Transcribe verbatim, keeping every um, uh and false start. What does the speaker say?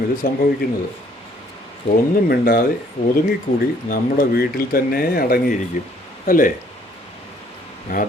ഇത് സംഭവിക്കുന്നത്. ഒന്നും മിണ്ടാതെ ഒതുങ്ങിക്കൂടി നമ്മുടെ വീട്ടിൽ തന്നെ അടങ്ങിയിരിക്കും, അല്ലേ?